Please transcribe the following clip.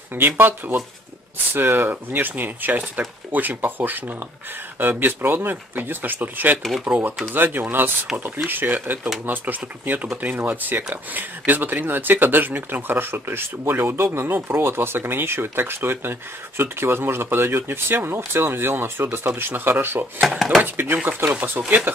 Геймпад вот с внешней части так очень похож на беспроводной. Единственное, что отличает его провод. Сзади у нас вот отличие, это у нас то, что тут нету батарейного отсека. Без батарейного отсека даже в некотором хорошо, то есть более удобно, но провод вас ограничивает, так что это все-таки, возможно, подойдет не всем, но в целом сделано все достаточно хорошо. Давайте перейдем ко второй посылке. Это